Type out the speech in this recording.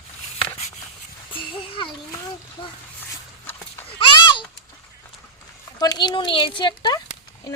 এখন ইনু নিয়েছি একটা।